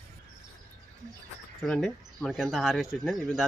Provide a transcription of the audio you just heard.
చూడండి మనకి ఎంత హార్వెస్ట్ వచ్చింది. ఇప్పుడు.